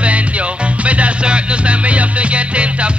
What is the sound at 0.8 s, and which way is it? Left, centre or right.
Music, right.